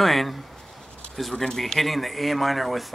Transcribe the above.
Doing is we're going to be hitting the A minor with